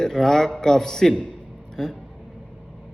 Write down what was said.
রা calf scene, হ্যাঁ।